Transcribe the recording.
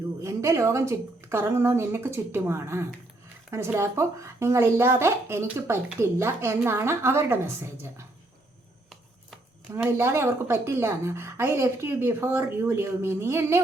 എന്റെ ലോകം കറങ്ങുന്നത് നിനക്ക് ചുറ്റുമാണ്. മനസ്സിലായപ്പോൾ നിങ്ങളില്ലാതെ എനിക്ക് പറ്റില്ല എന്നാണ് അവരുടെ മെസ്സേജ്. നിങ്ങളില്ലാതെ അവർക്ക് പറ്റില്ല എന്ന്. I left you before you leave me. നീ എന്നെ.